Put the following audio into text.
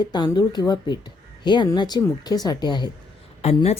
तांदूळ किंवा पीठ हे अन्नाचे मुख्य साठे आहेत. अन्नाचे.